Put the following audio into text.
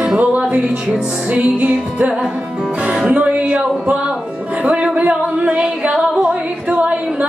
Владычицы Египта, но я упал влюбленной головой к твоим.